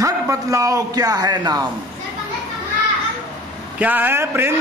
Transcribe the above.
झट बतलाओ क्या है नाम? क्या है प्रिंस?